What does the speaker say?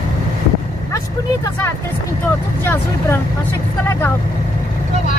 Acho bonita as árvores que eles pintou, tudo de azul e branco. Achei que ficou legal.